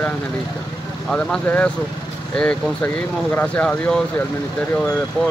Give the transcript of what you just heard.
Angelica. Además de eso, conseguimos, gracias a Dios y al Ministerio de Deportes,